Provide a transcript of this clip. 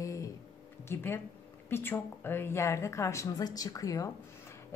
gibi birçok yerde karşımıza çıkıyor.